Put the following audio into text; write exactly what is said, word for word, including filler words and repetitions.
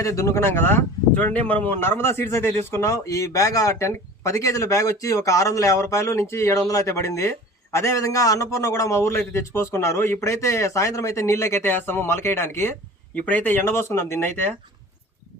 అయితే దున్నుకున్నాం కదా. చూడండి, మనము నర్మదా సీడ్స్ అయితే తీసుకున్నాం. ఈ బ్యాగ్ టెన్ పది కేజీల బ్యాగ్ వచ్చి ఒక ఆరు వందల యాభై రూపాయలు నుంచి ఏడు వందలు అయితే పడింది. అదే విధంగా అన్నపూర్ణ కూడా మా ఊర్లో అయితే తెచ్చిపోసుకున్నారు. ఇప్పుడైతే సాయంత్రం అయితే నీళ్ళకైతే వేస్తాము మొలకేయడానికి. ఇప్పుడైతే ఎండబోసుకుందాం దీన్ని అయితే.